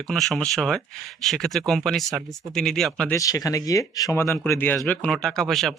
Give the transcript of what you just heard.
কোনো সমস্যা হয়, সেক্ষেত্রে কোম্পানির সার্ভিস প্রতিনিধি আপনাদের সেখানে গিয়ে সমাধান করে দিয়ে আসবে। কোনো টাকা পয়সা।